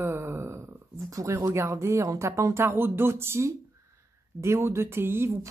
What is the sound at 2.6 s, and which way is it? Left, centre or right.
Speech, right.